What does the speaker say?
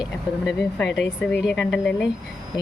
അപ്പോൾ നമ്മുടെ fried rice video കണ്ടല്ലേ?